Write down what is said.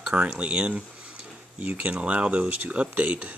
Currently in, you can allow those to update.